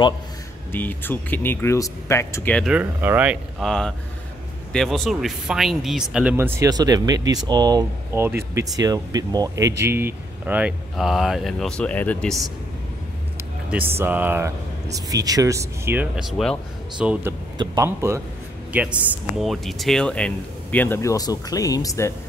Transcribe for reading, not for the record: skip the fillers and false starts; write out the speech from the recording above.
Brought the two kidney grills back together. All right, they have also refined these elements here, so they've made these all these bits here a bit more edgy. All right, and also added this features here as well, so the bumper gets more detail. And BMW also claims that